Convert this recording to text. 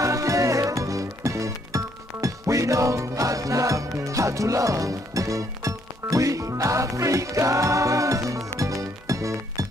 Yeah. We know how to love, how to love. We Africans.